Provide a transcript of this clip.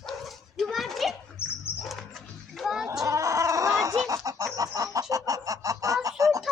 Güvercin. Güvercin. Güvercin. Güvercin.